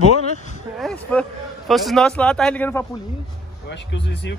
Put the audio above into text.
Boa, né? É, se fosse os nossos lá, tava ligando pra polícia. Eu acho que os vizinhos.